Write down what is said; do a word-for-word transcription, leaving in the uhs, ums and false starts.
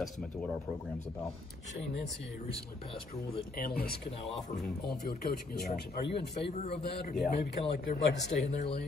Testament to what our program's about. Shane, the N C double A recently passed a rule that analysts can now offer mm-hmm. on-field coaching instruction. Yeah. Are you in favor of that, or do you Yeah. maybe kind of like everybody to stay in their lane?